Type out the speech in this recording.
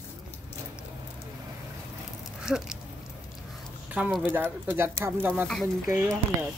ខំប្រយ័ត្ន ប្រយ័ត្នខាំចំមកធ្មេញគេហ្នឹង។